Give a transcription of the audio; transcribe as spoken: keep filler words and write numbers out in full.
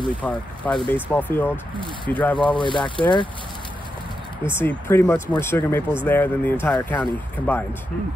Park by the baseball field. If you drive all the way back there, you'll see pretty much more sugar maples there than the entire county combined.